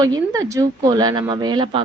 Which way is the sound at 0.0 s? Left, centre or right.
Centre.